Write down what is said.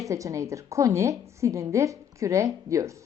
Seçeneğidir. Koni, silindir, küre diyoruz.